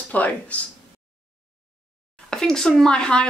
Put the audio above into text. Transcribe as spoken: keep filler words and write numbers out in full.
Place. I think some of my highlights.